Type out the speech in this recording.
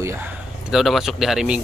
Ya, kita udah masuk di hari Minggu.